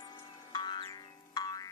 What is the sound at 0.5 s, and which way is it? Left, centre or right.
Music, left.